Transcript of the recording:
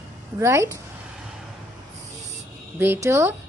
Right? Greater.